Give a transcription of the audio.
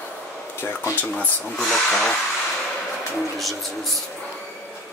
Que é a continuação do local onde Jesus.